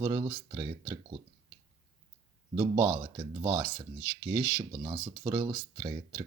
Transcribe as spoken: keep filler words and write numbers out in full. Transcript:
Утворилось три трикутники. Добавити два сірнички, щоб у нас утворилось три трикутники.